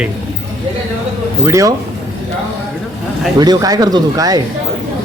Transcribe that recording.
Video video काय करतो तू काय?